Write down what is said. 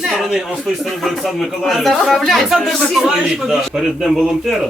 Сторони, он з тої сторони Олександр Миколайович. Заправлять Олександр Миколайович. Стоїть, да. Перед Днем волонтера.